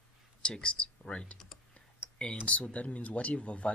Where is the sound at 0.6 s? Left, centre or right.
Left.